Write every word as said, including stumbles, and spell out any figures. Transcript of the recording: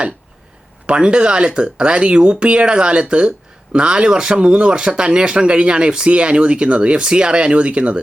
പണ്ട് കാലത്ത്, അതായത് യു പി എയുടെ കാലത്ത് നാല് വർഷം മൂന്ന് വർഷത്തെ അന്വേഷണം കഴിഞ്ഞാണ് F C A അനുവദിക്കുന്നത്, F C R A അനുവദിക്കുന്നത്.